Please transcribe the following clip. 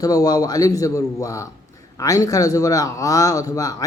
অথবা ওয়াও আলিফ জবর ওয়া, আইন খারা জবর আ অথবা।